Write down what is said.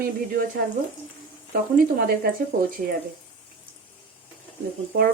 Video ছাড়বো তখনই তোমাদের কাছে পৌঁছে যাবে। দেখুন।